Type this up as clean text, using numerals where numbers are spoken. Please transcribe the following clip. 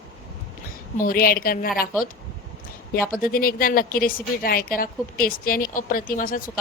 मोहरी ॲड करणार आहोत. या पद्धतीने एकदा नक्की रेसिपी ट्राय करा. खूप टेस्टी आणि अप्रतिम असा चुका.